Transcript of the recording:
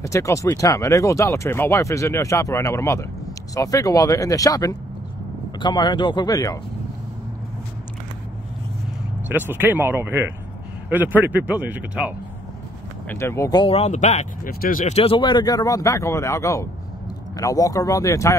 Let's take our sweet time. And there goes Dollar Tree. My wife is in there shopping right now with her mother. So I figure while they're in there shopping, I'll come out here and do a quick video. So this was Kmart over here. It's a pretty big building, as you can tell. And then we'll go around the back. If there's a way to get around the back over there, I'll go. And I'll walk around the entire